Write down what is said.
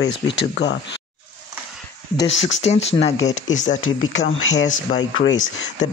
Praise be to God. The 16th nugget is that we become heirs by grace. The